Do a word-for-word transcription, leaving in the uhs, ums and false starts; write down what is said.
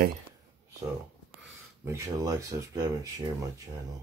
So make sure to like, subscribe, and share my channel.